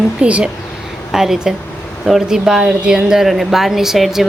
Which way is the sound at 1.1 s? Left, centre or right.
Centre.